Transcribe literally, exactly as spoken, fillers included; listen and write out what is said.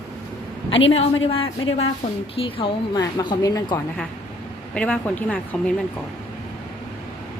อันนี้แม่อ้อไม่ได้ว่าไม่ได้ว่าคนที่เขามามาคอมเมนต์มันก่อนนะคะ ไม่ได้ว่าคนที่มาคอมเมนต์มันก่อน